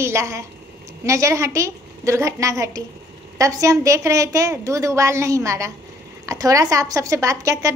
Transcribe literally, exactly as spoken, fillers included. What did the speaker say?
लीला है, नज़र हटी दुर्घटना घटी। तब से हम देख रहे थे दूध उबाल नहीं मारा। थोड़ा सा आप सबसे बात क्या कर।